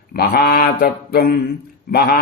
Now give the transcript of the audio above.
మహాతత్వం.